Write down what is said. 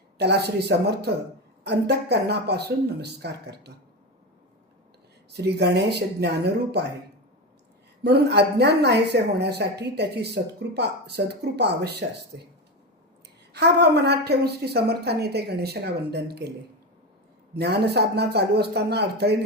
त्याला श्री समर्थ अंतःकरणापासून नमस्कार करतात. श्री गणेश ज्ञानरूप आहे, म्हणून अज्ञान नाहीसे होण्यासाठी त्याची सत्कृपा अवश्य असते. हा भाव मनात ठेवून श्री समर्थांनी येथे गणेशाला वंदन केले. ज्ञानसाधना चालू असताना अडथळे.